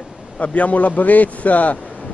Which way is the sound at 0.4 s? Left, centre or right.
Left.